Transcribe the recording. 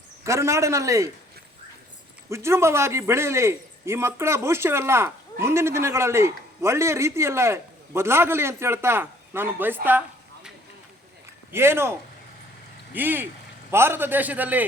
ಕರುನಾಡಿನಲ್ಲಿ ವಿಜೃಂಭವಾಗಿ ಬೆಳೆಯಲಿ. ಈ ಮಕ್ಕಳ ಭವಿಷ್ಯವೆಲ್ಲ ಮುಂದಿನ ದಿನಗಳಲ್ಲಿ ಒಳ್ಳೆಯ ರೀತಿಯಲ್ಲೇ ಬದಲಾಗಲಿ ಅಂತ ಹೇಳ್ತಾ ನಾನು ಬಯಸ್ತಾ, ಏನು ಈ ಭಾರತ ದೇಶದಲ್ಲಿ.